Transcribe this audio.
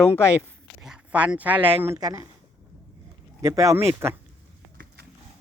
ลุงก็ไอ้ ฟันใช้แรงเหมือนกันนะ เดี๋ยวไปเอามีดก่อน